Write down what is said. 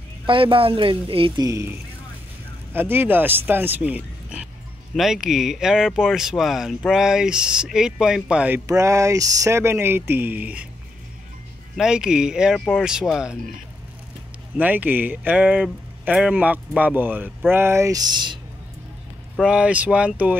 580. Adidas Stan Smith. Nike Air Force 1, price 8.5, price 780. Nike Air Force 1. Nike Air Max Bubble, price 12.